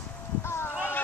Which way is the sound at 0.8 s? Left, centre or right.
Left.